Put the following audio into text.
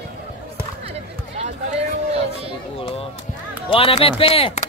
Cazzo di culo. Buona Peppe!